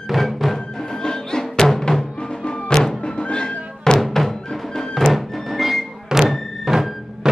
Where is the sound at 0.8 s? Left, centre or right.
Centre.